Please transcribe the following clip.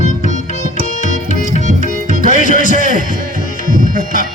કઈ જોઈશે?